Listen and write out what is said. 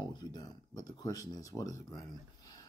Always be done. But the question is, what is a granny?